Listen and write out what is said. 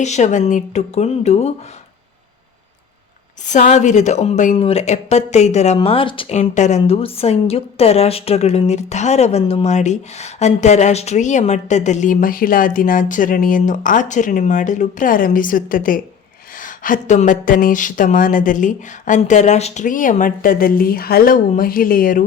ಉದ್ದೇಶವನ್ನಿಟ್ಟುಕೊಂಡು 1975ರ March 8ರಂದು ಸಂಯುಕ್ತ ರಾಷ್ಟ್ರಗಳು ನಿರ್ಧಾರವನ್ನು ಮಾಡಿ ಅಂತಾರಾಷ್ಟ್ರೀಯ ಮಟ್ಟದಲ್ಲಿ ಮಹಿಳಾ ದಿನಾಚರಣೆಯನ್ನು ಆಚರಣೆ ಮಾಡಲು ಪ್ರಾರಂಭಿಸುತ್ತದೆ. 19ನೇ ಶತಮಾನದಲ್ಲಿ ಅಂತಾರಾಷ್ಟ್ರೀಯ ಮಟ್ಟದಲ್ಲಿ ಹಲವು ಮಹಿಳೆಯರು.